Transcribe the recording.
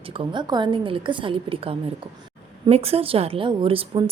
வச்சுக்கோங்க, குழந்தைங்களுக்கு சளி பிடிக்காமல் இருக்கும். மிக்சர் ஜாரில் ஒரு ஸ்பூன்.